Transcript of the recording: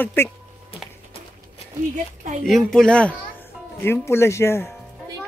Mag-pick. We get tayo. Yung pula. Yung pula siya.